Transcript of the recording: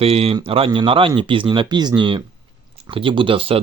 Ранні на ранні, пізні на пізні. Тоді буде все.